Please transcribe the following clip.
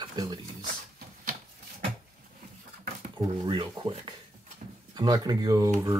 Abilities real quick. I'm not going to go over